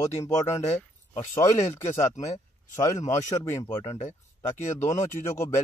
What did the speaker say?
बहुत इंपॉर्टेंट है और सॉइल हेल्थ के साथ में सॉइल मॉइस्चर भी इम्पोर्टेंट है, ताकि ये दोनों चीज़ों को।